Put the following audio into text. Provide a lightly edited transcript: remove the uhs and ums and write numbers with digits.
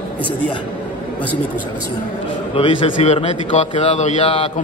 Ese día va a ser mi consagración. Lo dice el Cibernético, ha quedado ya.